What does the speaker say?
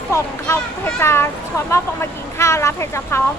ฟงเขาเพจะชวนป้าฟงมากินข้าวแล้วเพจะพา